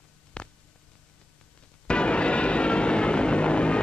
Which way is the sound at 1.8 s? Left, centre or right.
Left.